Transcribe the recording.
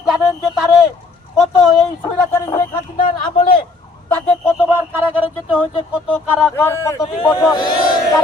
জানেন যে তারে কত এই স্বৈরাচারী শেখ হাসিনার আমলে তাকে কতবার কারাগারে যেতে হয়েছে, কত কারাগার, কতটি বছর।